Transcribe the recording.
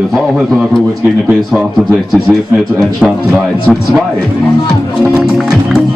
VfL Kobitz gegen den BSV 68 Sebnitz, Endstand 3:2.